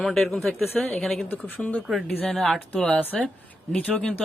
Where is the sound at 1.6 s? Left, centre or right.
Left.